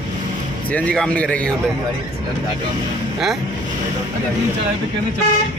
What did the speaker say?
CNG काम नहीं करेगी यहाँ पे। हैं? इतनी चढ़ाई पे कैसे चढ़?